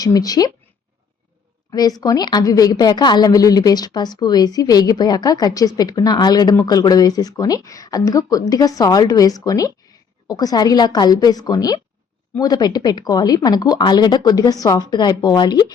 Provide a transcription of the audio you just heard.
పచ్చిమిర్చి వేసుకొని అవి వేగిపోయాక అల్లం వెల్లుల్లి పేస్ట్, పసుపు వేసి వేగిపోయాక కట్ చేసి పెట్టుకున్న ఆలుగడ్డ ముక్కలు కూడా వేసేసుకొని అందులో కొద్దిగా సాల్ట్ వేసుకొని ఒకసారి ఇలా కలిపేసుకొని మూత పెట్టి పెట్టుకోవాలి. మనకు ఆలుగడ్డ కొద్దిగా సాఫ్ట్గా అయిపోవాలి.